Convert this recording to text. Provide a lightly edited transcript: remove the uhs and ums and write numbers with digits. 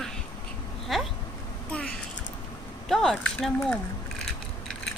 হ্যাঁ, টর্চ না মোম?